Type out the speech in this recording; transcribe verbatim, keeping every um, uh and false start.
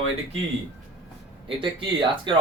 এটা কি? এটা কি আজকের?